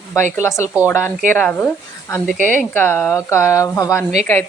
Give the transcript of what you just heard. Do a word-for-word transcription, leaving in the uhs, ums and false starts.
బైకులు అసలు పోవడానికే రాదు. అందుకే ఇంకా ఒక వన్ వీక్ అయితే.